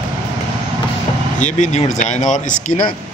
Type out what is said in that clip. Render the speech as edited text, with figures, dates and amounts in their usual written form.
ये भी new design और इसकी ना।